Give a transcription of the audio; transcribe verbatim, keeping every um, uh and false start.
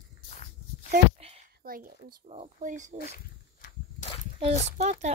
They're like in small places. There's a spot that